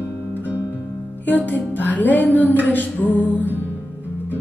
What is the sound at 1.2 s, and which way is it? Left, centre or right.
Music, left.